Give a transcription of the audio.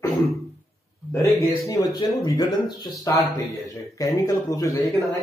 દરેક ગેસની વચ્ચેનું વિઘટન સ્ટાર્ટ થઈ જાય છે, કેમિકલ પ્રોસેસ એક.